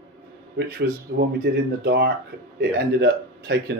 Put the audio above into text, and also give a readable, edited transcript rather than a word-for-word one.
Which was the one we did in the dark. It ended up taking